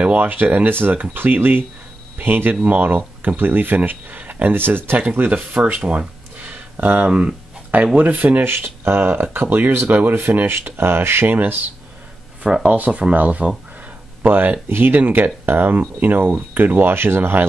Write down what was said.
I washed it, and this is a completely painted model, completely finished, and this is technically the first one. I would have finished, a couple of years ago, I would have finished Seamus, also from Malifaux, but he didn't get, you know, good washes and